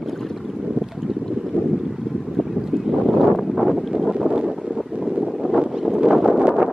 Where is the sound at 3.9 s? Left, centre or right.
Centre.